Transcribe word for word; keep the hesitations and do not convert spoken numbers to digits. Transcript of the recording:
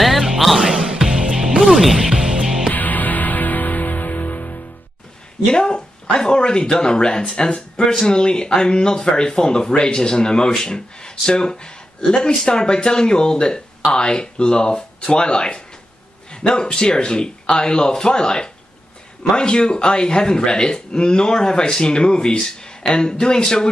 M I. Mooney. You know, I've already done a rant, and personally I'm not very fond of rage as an emotion. So let me start by telling you all that I love Twilight. No, seriously, I love Twilight. Mind you, I haven't read it, nor have I seen the movies, and doing so would